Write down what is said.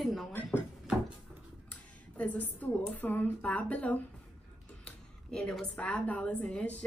Sitting on. There's a stool from Five Below, and it was $5, and it's